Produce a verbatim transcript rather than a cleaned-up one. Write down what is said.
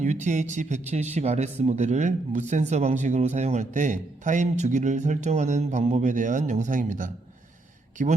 유티에이치 백칠십 알에스 모델을 무센서 방식으로 사용할 때 타임 주기를 설정하는 방법에 대한 영상입니다. 기본